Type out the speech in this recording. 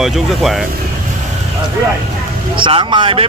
Chúc sức khỏe. Sáng mai bếp.